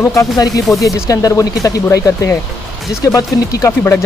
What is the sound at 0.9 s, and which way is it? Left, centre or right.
Speech, left.